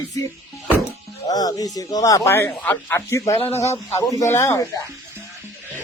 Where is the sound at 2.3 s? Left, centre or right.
Left.